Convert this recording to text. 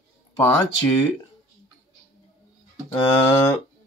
5।